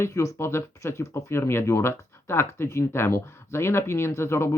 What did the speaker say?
Już pozew przeciwko firmie Durex? Tak, tydzień temu. Za ile pieniędzy zrobił?